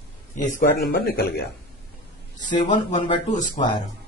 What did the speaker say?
ये square number निकल गया 7 1/2 स्क्वायर।